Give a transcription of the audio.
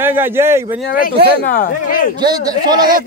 Venga, Jake, vení a ver tu cena. Jake, solo de